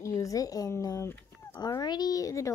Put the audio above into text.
Use it, and already the